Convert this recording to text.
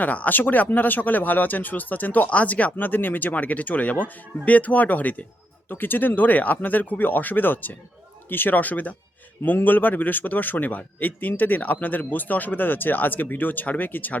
আশা করি আপনারা সকলে ভালো আছেন, সুস্থ আছেন। তো আজকে আপনাদের নিয়ে আমি যে মার্কেটে চলে যাব বেথুয়াডহরিতে। তো কিছুদিন ধরে আপনাদের খুবই অসুবিধা হচ্ছে। কিসের অসুবিধা? মঙ্গলবার, বৃহস্পতিবার, শনিবার এই তিনটে দিন আপনাদের বুঝতে অসুবিধা হচ্ছে আজকে ভিডিও ছাড়বে কি ছাড়বে।